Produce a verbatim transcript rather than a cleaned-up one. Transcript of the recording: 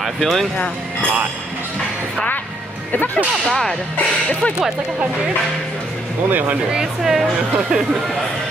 I feeling? Yeah. Hot. It's hot. It's actually not bad. It's like what? It's like a hundred? Only a hundred. Degrees today.